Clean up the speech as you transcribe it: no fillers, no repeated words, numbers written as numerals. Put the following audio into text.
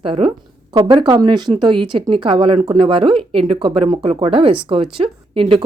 కొబ్బరి కాంబినేషన్తో ఈ చట్నీ కావాలనుకునే వారు ఎండు కొబ్బరి ముక్కలు కూడా వేసుకోవచ్చు. ఎండు.